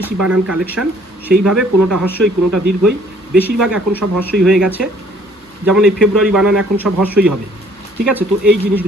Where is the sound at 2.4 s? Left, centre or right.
Right.